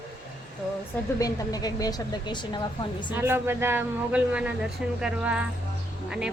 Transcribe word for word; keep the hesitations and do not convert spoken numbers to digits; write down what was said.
તો સધુબેન તમને કંઈક બે શબ્દ કહેશે નવા ફોન વિશે. હાલો બધા મોગલમાના દર્શન કરવા અને.